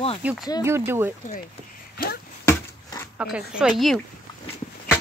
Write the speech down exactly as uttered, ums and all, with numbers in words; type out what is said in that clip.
You One, two, you do it. Three. Okay, so you.